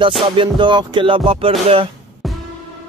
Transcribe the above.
Sabiendo que la va a perder.